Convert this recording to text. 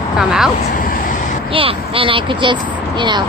Come out. Yeah, and I could just, you know,